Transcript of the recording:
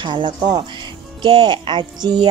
คะ แล้วก็แก้อาเจีย